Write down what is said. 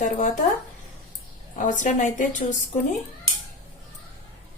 తర్వాత అవసరమైతే చూసుకుని.